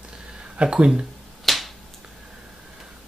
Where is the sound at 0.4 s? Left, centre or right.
Right.